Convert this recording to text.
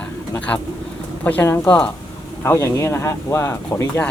นะครับ เพราะฉะนั้นก็เอาอย่างนี้นะฮะว่าขออนุญาต